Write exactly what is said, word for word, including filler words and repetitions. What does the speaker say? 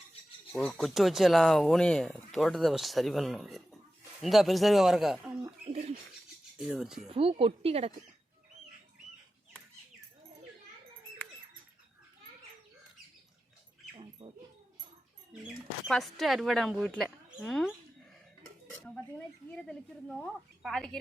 ஒரு குச்சி வச்சு எல்லாம் ஊனி தோட்டத்தை ஃபஸ்ட்டு சரி பண்ணணும். இந்த பெருசாக இருக்கா வரக்கா? ஆமாம். இதை வச்சு பூ கொட்டி கிடக்கு. ஃபஸ்ட்டு அறுவடை நம்ம வீட்டில். ம் பார்த்தீங்கன்னா கீரை தெளிச்சிருந்தோம். பாதி கீரை.